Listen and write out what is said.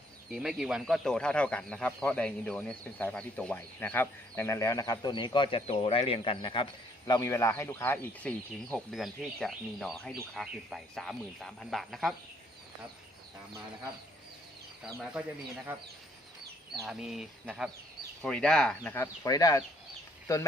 อีกไม่กี่วันก็โตเท่าๆกันนะครับ เพราะแดงอินโดเนี่ยเป็นสายพันธุ์ที่โตไวนะครับ ดังนั้นแล้วนะครับต้นนี้ก็จะโตได้เรียงกันนะครับ เรามีเวลาให้ลูกค้าอีก 4-6 เดือนที่จะมีหน่อให้ลูกค้าคืนไป 33,000 บาทนะครับ ครับ ตามมานะครับ ตามมาก็จะมีนะครับ มีนะครับฟลอริดานะครับฟลอริดา ต้น